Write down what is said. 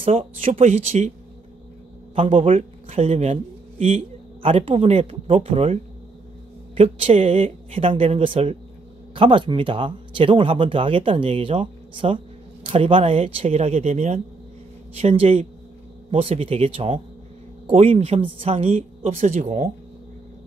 그래서 super hitch 방법을 하려면 이 아랫부분의 로프를 벽체에 해당되는 것을 감아줍니다. 제동을 한번 더 하겠다는 얘기죠. 그래서 카리바나에 체결하게 되면 현재의 모습이 되겠죠. 꼬임 현상이 없어지고.